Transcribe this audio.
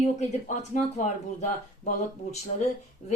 Yok edip atmak var burada balık burçları ve